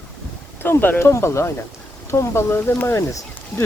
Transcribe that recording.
Ton balığı. Ton balığı aynen. Ton balığı ve mayonez. Düz.